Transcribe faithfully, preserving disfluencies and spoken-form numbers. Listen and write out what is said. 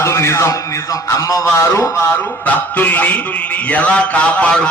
నిజం. అమ్మవారు భక్తుల్ని ఎలా కాపాడు.